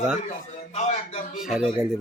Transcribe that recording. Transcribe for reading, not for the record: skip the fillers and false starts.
Sariakandi.